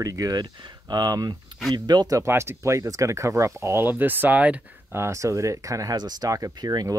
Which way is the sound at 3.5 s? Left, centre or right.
Right.